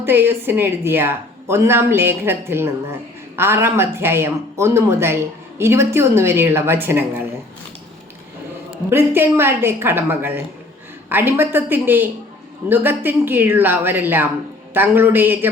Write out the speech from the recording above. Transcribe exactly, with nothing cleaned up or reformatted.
തിമോഥെയോസിനെഴുതിയ ഒന്നാം ലേഖനത്തിൽ നിന്ന് ആറാം അധ്യായം ഒന്ന് മുതൽ ഇരുപത്തിയൊന്ന് വരെയുള്ള വചനങ്ങൾ. ഭൃത്യന്മാരുടെ കടമകൾ. അടിമത്തത്തിന്റെ നുകത്തിൻ കീഴിലുള്ളവരെല്ലാം തങ്ങളുടെ.